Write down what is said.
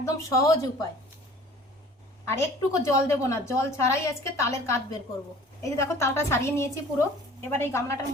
একদম সহজ উপায়। আর একটুকু জল দেবো না, জল ছাড়াই আজকে তালের কাত বের করব। এই যে দেখো তালটা ছাড়িয়ে নিয়েছি পুরো। এবার এই গামলাটার